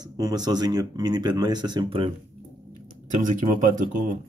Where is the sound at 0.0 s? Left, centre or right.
Centre.